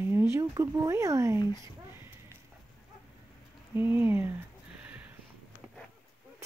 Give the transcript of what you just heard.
You good boy eyes. Yeah.